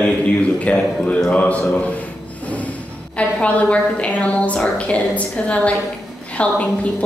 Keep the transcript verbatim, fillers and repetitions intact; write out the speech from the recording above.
I get to use a calculator also. I'd probably work with animals or kids because I like helping people.